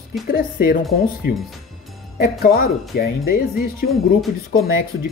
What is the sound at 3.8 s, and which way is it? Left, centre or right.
Speech, centre.